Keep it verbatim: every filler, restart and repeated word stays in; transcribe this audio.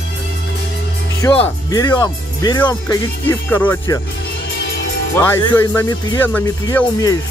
Все, берем, берем в коллектив, короче. Вот а еще и на метле, на метле умеешь.